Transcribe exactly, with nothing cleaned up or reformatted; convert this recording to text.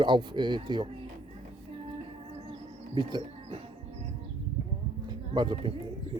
Auf, Theo. Bitte. Bardzo piękny.